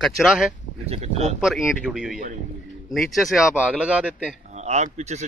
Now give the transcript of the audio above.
कचरा है, नीचे कचरा, ऊपर ईंट जुड़ी हुई है, नीचे से आप आग लगा देते हैं। हाँ, आग पीछे से।